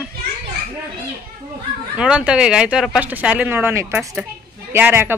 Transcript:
ನೋಡೋಣ ತಗೋ ಈಗ ಆಯ್ತವ್ರ. ಫಸ್ಟ್ ಶಾಲೆ ನೋಡೋಣ ಈಗ ಫಸ್ಟ್ ಯಾರು ಯಾಕ.